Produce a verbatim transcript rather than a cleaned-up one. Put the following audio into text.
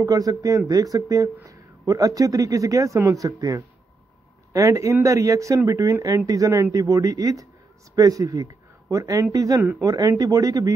कर सकते हैं, देख सकते हैं और अच्छे तरीके से क्या है समझ सकते हैं। And in the reaction between antigen antibody is specific. और एंटीजन और एंटीबॉडी के बीच।